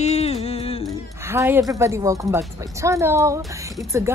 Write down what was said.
Hi everybody, welcome back to my channel. It's a girl.